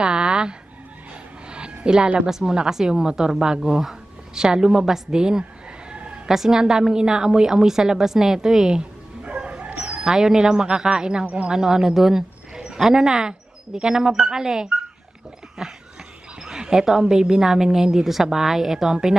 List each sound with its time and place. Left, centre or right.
0.0 s fowl: centre
1.5 s a sound: right
2.2 s a woman's voice: centre
5.9 s a sound: right
6.2 s a woman's voice: centre
9.2 s bow-wow: centre
9.8 s speech: centre
11.2 s speech: right
11.5 s a woman's voice: centre